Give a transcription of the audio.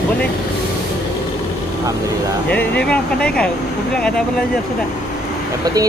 Boleh. Alhamdulillah. Jadi dia bilang pandai kah? Aku bilang ada belajar sudah. Yang penting.